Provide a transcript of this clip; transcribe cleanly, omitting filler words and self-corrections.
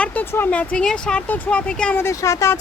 সার্থ ছোঁয়া ম্যাচিংয়ে সার্থ ছোঁয়া থেকে আমাদের সাথে।